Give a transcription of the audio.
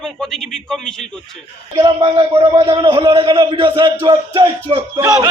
এবং প্রতীকী বিক্ষোভ মিছিল করছে। গ্রাম বাংলায় বড় বাজানো হলো না কেন? বিডিও সাহেব জবাব চাই, জবাব দাও।